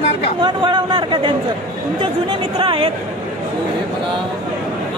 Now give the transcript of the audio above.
मन वळवणार का त्यांचं? तुमचे जुने मित्र आहेत. हे मला.